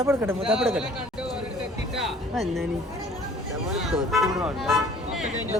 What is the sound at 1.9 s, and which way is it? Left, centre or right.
Music, centre.